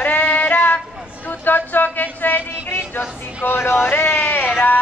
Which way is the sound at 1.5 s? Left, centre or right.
Left.